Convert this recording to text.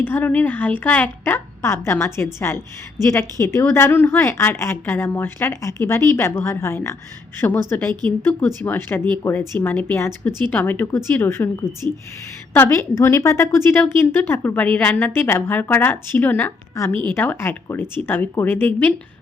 ধরনের হালকা একটা পাবদা মাছের ঝাল, যেটা খেতেও দারুণ হয় আর এক গাদা মশলার একেবারেই ব্যবহার হয় না। সমস্তটাই কিন্তু কুচি মশলা দিয়ে করেছি, মানে পেঁয়াজ কুচি, টমেটো কুচি, রসুন কুচি। তবে ধনেপাতা কুচিটাও কিন্তু ঠাকুরবাড়ির রান্নাতে ব্যবহার করা ছিল না, আমি এটাও অ্যাড করেছি। তবে করে দেখবেন।